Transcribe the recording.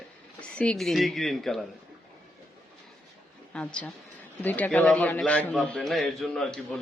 Sea green, sea green colour. আচ্ছা, দুইটা কালারই অনেক সুন্দর। ব্ল্যাক ভাববেন না, এর জন্য আর কি।